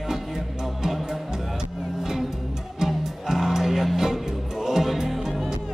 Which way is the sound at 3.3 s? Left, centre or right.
Centre.